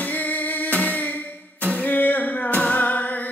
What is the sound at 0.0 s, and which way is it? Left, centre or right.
Music, left.